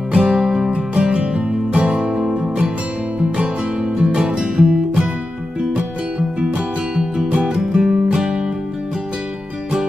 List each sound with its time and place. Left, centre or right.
0.1 s music: centre
0.7 s music: right